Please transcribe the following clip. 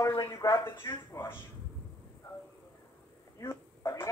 When you grab the toothbrush. Oh, yeah. You.